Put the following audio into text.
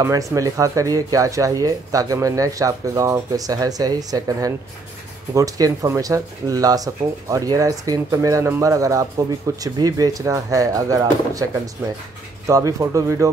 Comments में लिखा करिए क्या चाहिए, ताकि मैं नेक्स्ट आपके गांव, आपके शहर से ही second hand goods की इन्फॉर्मेशन ला सकूं। और ये रहा स्क्रीन पर मेरा नंबर, अगर आपको भी कुछ भी बेचना है, अगर आपको सेकंड्स में, तो अभी फ़ोटो वीडियो।